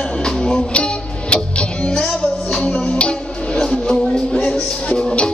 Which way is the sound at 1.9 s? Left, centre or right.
Centre.